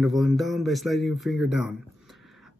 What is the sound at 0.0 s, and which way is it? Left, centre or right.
Speech, centre.